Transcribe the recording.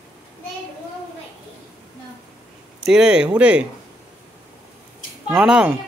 Đây đúng không mẹ? Tí đi, hút đi. Ngon không?